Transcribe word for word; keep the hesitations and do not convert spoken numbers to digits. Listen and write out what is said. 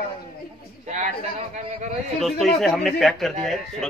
तो दोस्तों इसे हमने पैक कर दिया है।